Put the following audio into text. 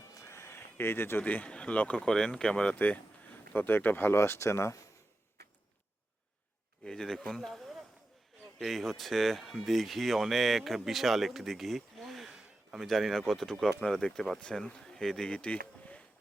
এই যে যদি লক্ষ্য করেন ক্যামেরাতে তত একটা ভালো আসছে না। এই যে দেখুন, এই হচ্ছে দিঘি, অনেক বিশাল একটি দিঘি। আমি জানি না কতটুকু আপনারা দেখতে পাচ্ছেন এই দিঘিটি।